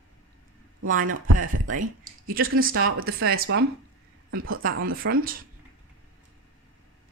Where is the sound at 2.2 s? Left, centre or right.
Right.